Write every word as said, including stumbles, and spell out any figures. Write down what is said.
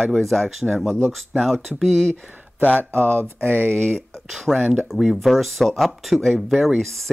Sideways action and what looks now to be that of a trend reversal up to a very